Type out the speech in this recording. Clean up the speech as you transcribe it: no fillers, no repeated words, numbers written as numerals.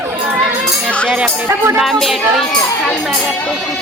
અત્યારે આપણે બેટરી છે.